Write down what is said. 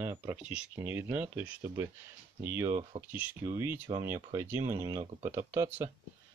Практически не видна, то есть чтобы ее фактически увидеть, вам необходимо немного потоптаться.